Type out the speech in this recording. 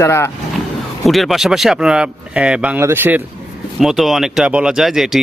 তারা উটের পাশাপাশি আপনারা বাংলাদেশের মতো অনেকটা বলা যায় যে এটি।